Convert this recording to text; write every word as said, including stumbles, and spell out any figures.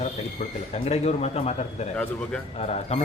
ತೆಗೆದುಕೊಳ್ತಿಲ್ಲ. ತಂಗಡಗಿ ಅವರು ಮಾತ್ರ ಮಾತಾಡ್ತಿದ್ದಾರೆ. ಯಾವ್ದ್ರ ಬಗ್ಗೆ? ಆ, ಕಮಲ.